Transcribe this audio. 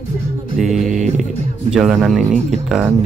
Di jalanan ini kita.